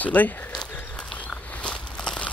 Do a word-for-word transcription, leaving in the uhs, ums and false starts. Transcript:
Basically.